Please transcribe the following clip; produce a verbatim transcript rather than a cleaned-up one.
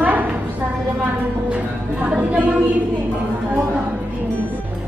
Saya tidak mandi, Bu. Apa tidak mandi, Bu? Oh, takut dingin.